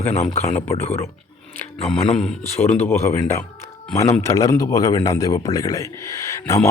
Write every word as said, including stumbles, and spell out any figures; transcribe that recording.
நாம் காணப்படுகிறோம். நாம் மனம் சோர்ந்து போக வேண்டாம், மனம் தளர்ந்து போக வேண்டாம். தேவ பிள்ளைகளை, நாம்.